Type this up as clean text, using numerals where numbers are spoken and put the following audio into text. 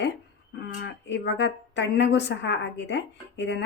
ಇವಾಗ ತಣ್ಣಗೂ ಸಹ ಆಗಿದೆ. ಇದನ್ನು.